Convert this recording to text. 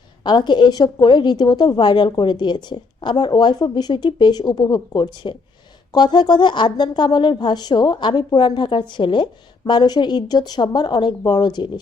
আমাকে এসব করে রীতিমতো ভাইরাল করে দিয়েছে। আমার ওয়াইফও বিষয়টি বেশ উপভোগ করছে। কথায় কথায় আদনান কামালের ভাষ্য, আমি পুরান ঢাকার ছেলে, মানুষের ইজ্জত সম্মান অনেক বড় জিনিস।